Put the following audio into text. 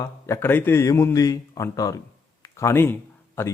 ఎక్కడైతే ఏముంది అంటారు. కానీ అది.